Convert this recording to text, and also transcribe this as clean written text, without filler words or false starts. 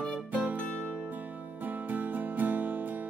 (no speech)